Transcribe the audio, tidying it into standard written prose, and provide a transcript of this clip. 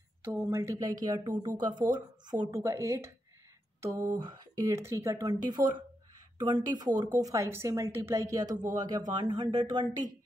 तो मल्टीप्लाई किया 2 2 का 4, 4 2 का 8, तो 8 3 का 24, 24 को 5 से मल्टीप्लाई किया तो वो आ गया 120।